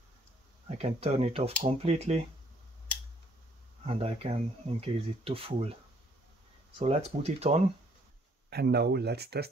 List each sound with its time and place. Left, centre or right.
0.7 s speech: right
3.8 s speech: right
6.8 s speech: right
8.5 s speech: right